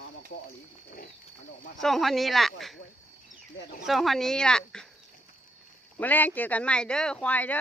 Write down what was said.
ส่งฮอดนี้ละ ส่งฮอดนี้ละ มื้อแลงเจอกันใหม่เด้อ ควายเด้อ